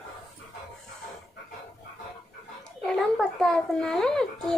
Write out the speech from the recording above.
இடம் பத்தாததுனால நான் கீழே.